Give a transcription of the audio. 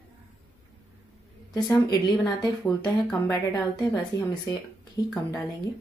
जैसे हम इडली बनाते हैं, फूलते हैं, कम बैटर डालते हैं, वैसे ही हम इसे ही कम डालेंगे।